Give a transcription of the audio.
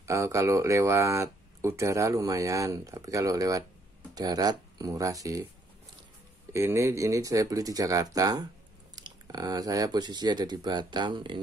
Kalau lewat udara lumayan, tapi kalau lewat darat murah sih. Ini saya beli di Jakarta. Saya posisi ada di Batam.